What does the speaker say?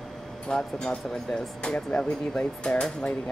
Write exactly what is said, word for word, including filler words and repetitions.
Lots and lots of windows. They got some L E D lights there lighting